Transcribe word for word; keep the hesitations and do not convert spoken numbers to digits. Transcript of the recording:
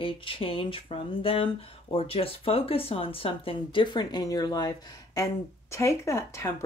A change from them, or just focus on something different in your life and take that temporary.